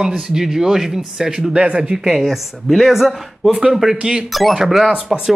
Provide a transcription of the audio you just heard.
Nesse dia de hoje, 27/10, a dica é essa, beleza? Vou ficando por aqui, forte abraço, parceiro.